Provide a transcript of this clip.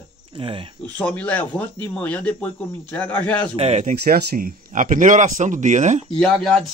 É. Eu só me levanto de manhã depois que eu me entrego a Jesus. É, tem que ser assim. A primeira oração do dia, né? E agradecer.